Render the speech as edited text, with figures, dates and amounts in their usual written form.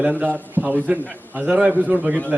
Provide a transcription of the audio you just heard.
पहिल्यांदा 1000वा एपिसोड बघितला.